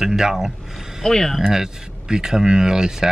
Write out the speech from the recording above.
Down. Oh yeah. And it's becoming really sad.